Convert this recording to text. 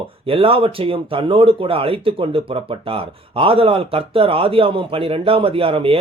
எல்லாவற்றையும் தன்னோடு கூட அழைத்து கொண்டு புறப்பட்டார். ஆதலால் கர்த்தர் ஆதியாகமம் 12ஆம் அதிகாரம்.